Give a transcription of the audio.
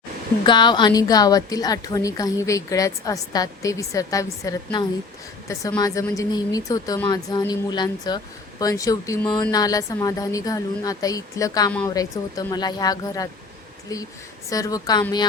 गाव आणि गावातील आठवणी काही वेगळ्याच असतात, ते विसरता विसरत नाहीत. तसं माझं म्हणजे नेहमीच होतं माझं आणि मुलांचं. पण शेवटी मनाला समाधानी घालून आता इथलं काम आवरायचं होतं मला. ह्या घरातली सर्व कामे.